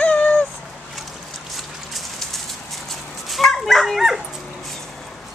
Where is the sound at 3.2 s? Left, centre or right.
Centre.